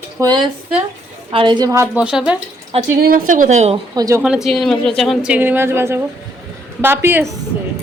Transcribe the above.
হয়ে এসছে। আর এই যে ভাত বসাবে। আর চিংড়ি মাছটা কোথায়? ও ওই যে ওখানে চিংড়ি মাছ রয়েছে, এখন চিংড়ি মাছ বাঁচাবো। বাপি এসছে।